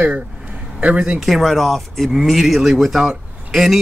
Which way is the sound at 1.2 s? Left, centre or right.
Centre.